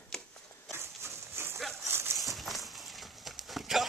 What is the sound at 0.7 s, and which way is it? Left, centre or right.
Dog, right.